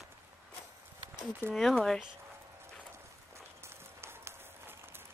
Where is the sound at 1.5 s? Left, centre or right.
Centre.